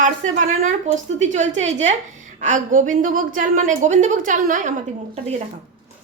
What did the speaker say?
আরসে বানানোর প্রস্তুতি চলছে। এই যে গোবিন্দভোগ চাল, মানে গোবিন্দভোগ চাল নয়, আমাদের মুখটা দিকে দেখাও।